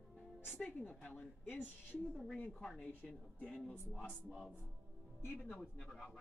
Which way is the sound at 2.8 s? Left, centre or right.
Left.